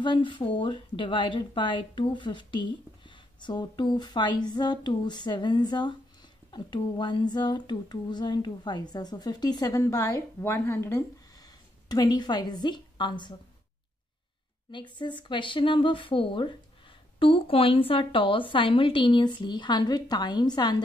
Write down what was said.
114 divided by 250. So 2 5s are, 2 7s are, 2 1s are, 2 2s are and 2 5s are. So 57 by 125 is the answer. Next is question number 4. Two coins are tossed simultaneously 100 times and